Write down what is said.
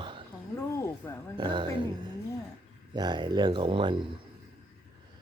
ของลูกอ่ะ มันก็เป็นอย่างนี้อะ ใช่เรื่องของมัน